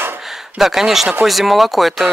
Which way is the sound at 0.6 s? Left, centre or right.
Centre.